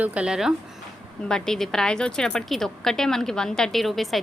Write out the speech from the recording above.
Colour. But ఇది price వచ్చేటప్పటికి ఇది ఒక్కటే మనకి 130 రూపీస్.